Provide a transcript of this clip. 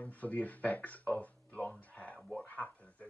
For the effects of blonde hair and what happens.